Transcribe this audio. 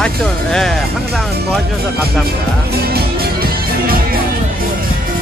하여튼, 예, 항상 도와주셔서 감사합니다.